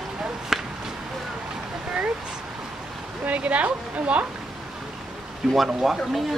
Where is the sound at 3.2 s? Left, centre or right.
Right.